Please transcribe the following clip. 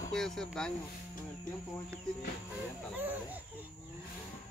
Puede hacer daño con el tiempo, chiquito. Sí, revienta la pared.